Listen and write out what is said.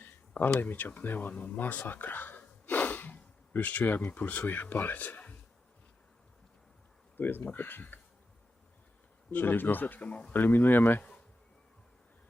Ale mi ciapnęła, no masakra. Już czuję, jak mi pulsuje palec. Tu jest matecznik. Czyli go eliminujemy.